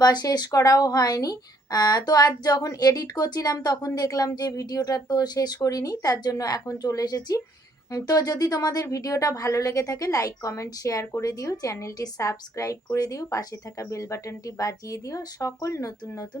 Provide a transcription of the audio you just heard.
বা শেষ করাও হয়নি। তো আজ যখন এডিট করছিলাম তখন দেখলাম যে ভিডিওটা তো শেষ করিনি, তার জন্য এখন চলে এসেছি। তো যদি তোমাদের ভিডিওটা ভালো লেগে থাকে like comment share করে দিও, চ্যানেলটি সাবস্ক্রাইব করে দিও, পাশে থাকা বেল বাটনটি বাজিয়ে দিও সকল নতুন নতুন।